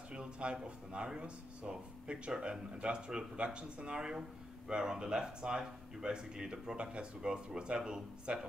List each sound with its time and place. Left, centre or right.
0.1 s speech: right